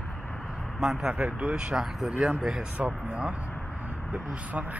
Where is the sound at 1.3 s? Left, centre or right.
Right.